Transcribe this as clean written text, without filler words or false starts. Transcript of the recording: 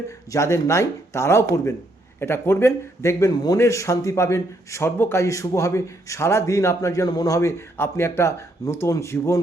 যাদের নাই তারাও করবেন। এটা করবেন, দেখবেন মনের শান্তি পাবেন, সর্বকাজে শুভ হবে। সারা দিন আপনার যেন মনে হবে আপনি একটা নতুন জীবন।